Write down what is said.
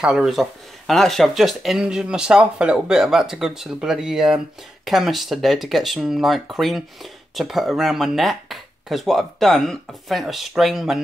Calories off. And actually, I've just injured myself a little bit. I've had to go to the bloody chemist today to get some like cream to put around my neck. Because what I've done, I think I've strained my